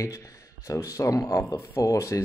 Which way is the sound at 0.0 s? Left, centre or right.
Left.